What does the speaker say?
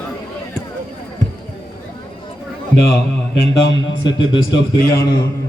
രണ്ടാം set best of 3 ആണ്.